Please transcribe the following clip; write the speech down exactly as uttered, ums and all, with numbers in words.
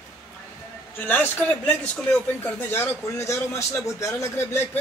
जो last colour है black, इसको मैं ओपन करने जा रहा हूँ, खोलने जा रहा हूँ। माशाल्लाह बहुत प्यारा लग रहा है ब्लैक पे।